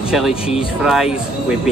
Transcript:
Chili cheese fries with